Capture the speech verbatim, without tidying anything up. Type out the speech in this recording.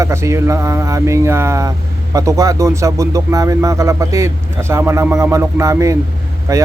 Kasi yun lang ang aming ah, patuka doon sa bundok namin, mga kalapatid, kasama ng mga manok namin. Kaya